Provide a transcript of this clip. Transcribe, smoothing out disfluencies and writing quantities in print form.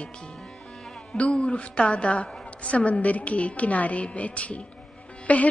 की। दूर उफ्तादा समंदर के किनारे बैठी।